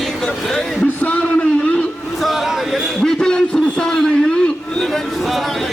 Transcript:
விசாரணையில், விஜிலன்ஸ் விசாரணையில்.